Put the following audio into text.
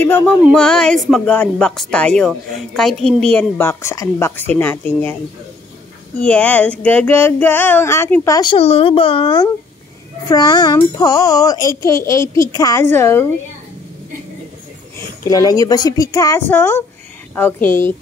Mama Miles, mag-unbox tayo. Kahit hindi yan box, unboxin natin yan. Yes, go, go, go! Ang aking pasalubong from Paul, aka Picasso. Kilala niyo ba si Picasso? Okay.